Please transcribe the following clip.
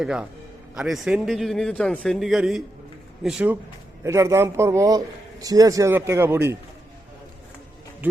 টাকা। আর এই সেন্ডি যদি নিতে চান, সেন্ডি গাড়ি মিশুক, এটার দাম পড়ব 86,000 টাকা বডি।